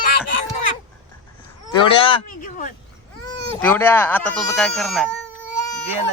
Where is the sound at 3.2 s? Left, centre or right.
Centre.